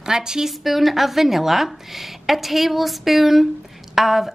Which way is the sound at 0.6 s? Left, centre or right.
Centre.